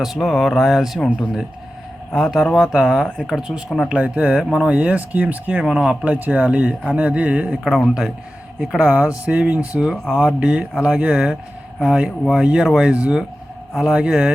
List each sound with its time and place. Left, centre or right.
0.0 s speech: centre
2.4 s speech: centre
2.7 s speech: centre
3.8 s speech: centre
4.4 s speech: centre
4.7 s speech: right
5.6 s speech: centre
6.1 s speech: right
7.6 s speech: centre